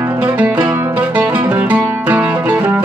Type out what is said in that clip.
(no speech)